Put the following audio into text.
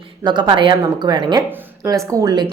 എന്നൊക്കെ പറയാം നമുക്ക് വേണമെങ്കിൽ. സ്കൂളിലേക്ക്.